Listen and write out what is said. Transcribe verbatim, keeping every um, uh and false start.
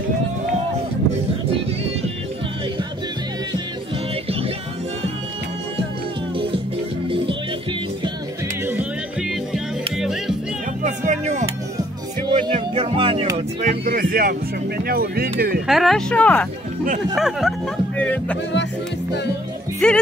Я позвоню сегодня в Германию своим друзьям, чтобы меня увидели. Хорошо. Перед-